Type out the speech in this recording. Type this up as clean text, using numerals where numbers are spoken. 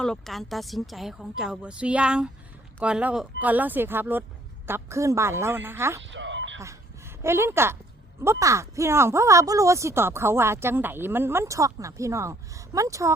ารพการตัดสินใจของเจ้าบัวสุยางก่อนเราสิขับรถกลับคืนบ้านเรานะคะ ค่ะเอลินกะบ่ปากพี่น้องเพราะว่าบ่รู้ว่าสิตอบเขาว่าจังไดมันช็อกนะพี่น้อง มันช็อก